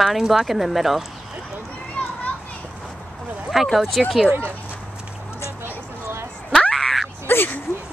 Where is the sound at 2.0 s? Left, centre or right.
Left.